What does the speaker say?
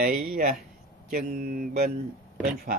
Để chân bên bên phải.